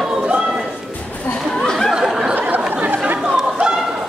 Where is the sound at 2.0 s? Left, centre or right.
Centre.